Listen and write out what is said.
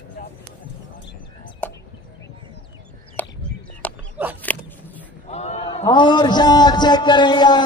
और shot check करें यार।